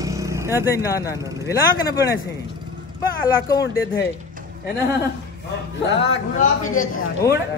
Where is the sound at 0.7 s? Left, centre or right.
Centre.